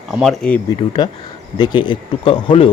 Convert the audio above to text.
আমার এই ভিডিওটা দেখে একটু হলেও।